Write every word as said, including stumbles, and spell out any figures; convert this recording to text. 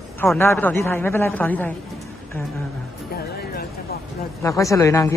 ถอนได้ไปถอนที่ไทยไม่เป็นไรไปถอนที่ไทยเออเออเออ เดี๋ยวเราจะบอกเรา เราค่อยเฉลยนางที